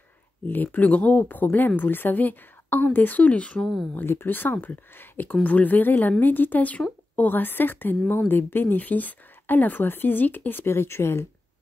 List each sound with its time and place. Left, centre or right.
0.5 s a woman's voice: left
3.9 s a woman's voice: left